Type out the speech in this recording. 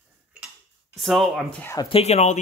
So I've taken all